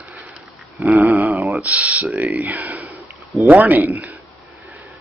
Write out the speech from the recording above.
Let's see. Warning.